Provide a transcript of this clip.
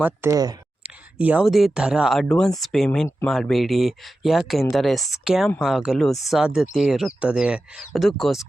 ಮತ್ತು ಯಾವುದೇ ಥರ ಅಡ್ವಾನ್ಸ್ ಪೇಮೆಂಟ್ ಮಾಡಬೇಡಿ, ಯಾಕೆಂದರೆ ಸ್ಕ್ಯಾಮ್ ಆಗಲು ಸಾಧ್ಯತೆ ಇರುತ್ತದೆ. ಅದಕ್ಕೋಸ್ಕರ.